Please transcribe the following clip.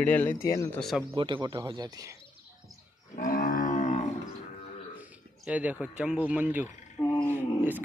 लेती है ना तो सब गोटे गोटे हो जाती है। ये देखो चंबू मंजू।